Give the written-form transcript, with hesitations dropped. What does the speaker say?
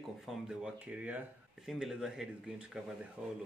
Confirm the work area. I think the laser head is going to cover the whole.